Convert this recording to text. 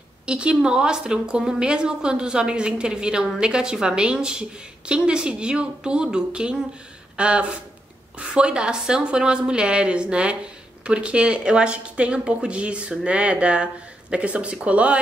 E que mostram como mesmo quando os homens interviram negativamente, quem decidiu tudo, quem foi da ação foram as mulheres, né? Porque eu acho que tem um pouco disso, né? Da questão psicológica.